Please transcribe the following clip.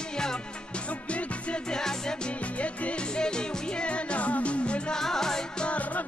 حبك زاد عذابي يا دلالي ويانا والعيط.